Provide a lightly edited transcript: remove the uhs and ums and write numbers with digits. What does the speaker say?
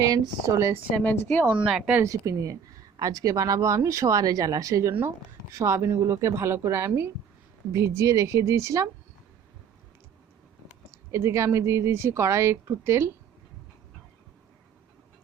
Friends, চলে এসেছি আমি আজকে অন্য একটা রেসিপি নিয়ে। আজকে বানাবো আমি সোয়ারে জ্বালা। সেই জন্য সোয়াবিনগুলোকে ভালো করে আমি ভিজিয়ে রেখে দিয়েছিলাম। এদিকে আমি দিয়ে দিয়েছি কড়াইয়ে একটু তেল।